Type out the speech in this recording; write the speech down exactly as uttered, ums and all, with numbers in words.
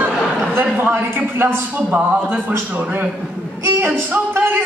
Det var ikke plass på badet, forstår du. Ensomt her.